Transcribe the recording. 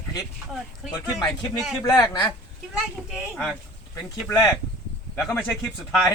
คลิป เปิดคลิป เปิดคลิปใหม่คลิปนี้คลิปแรกนะ คลิปแรกจริง เป็นคลิปแรก แล้วก็ไม่ใช่คลิปสุดท้าย